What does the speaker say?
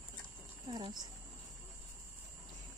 Қараңыз.